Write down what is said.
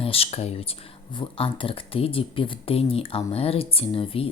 Мешкають в Антарктиді, Південній Америці, Новій.